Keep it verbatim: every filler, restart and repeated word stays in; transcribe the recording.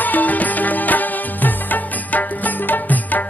(no speech)